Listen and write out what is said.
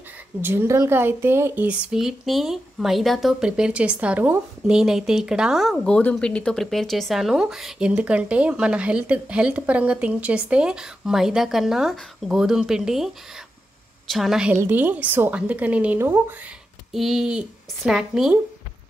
జనరల్గా అయితే ఈ స్వీట్ని మైదాతో ప్రిపేర్ చేస్తారు. నేనైతే ఇక్కడ గోధుమ పిండితో ప్రిపేర్ చేశాను. ఎందుకంటే మన హెల్త్ పరంగా థింక్ చేస్తే మైదా కన్నా గోధుమ పిండి చాలా హెల్దీ. సో అందుకని నేను ఈ స్నాక్ని